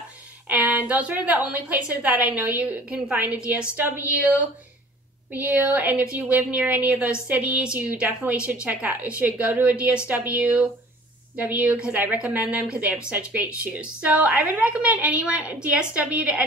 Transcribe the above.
And those are the only places that I know you can find a DSW. And if you live near any of those cities, you definitely should go to a DSW, because I recommend them because they have such great shoes. So I would recommend anyone DSW to